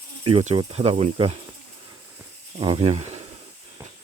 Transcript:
이것저것 하다 보니까 그냥.